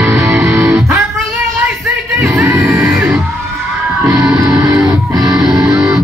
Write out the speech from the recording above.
Time for a little AC/DC!